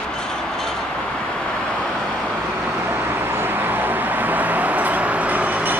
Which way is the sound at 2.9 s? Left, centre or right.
Right.